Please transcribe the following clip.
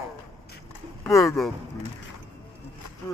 Espérate.